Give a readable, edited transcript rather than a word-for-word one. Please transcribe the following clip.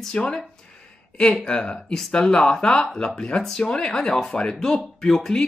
E installata l'applicazione andiamo a fare doppio clic.